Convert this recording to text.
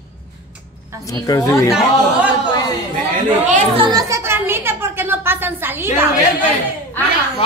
Así no, tampoco. Eso no se transmite porque no pasan saliva.